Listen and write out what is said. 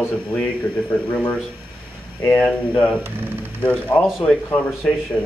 Have leaked or different rumors. And there's also a conversation.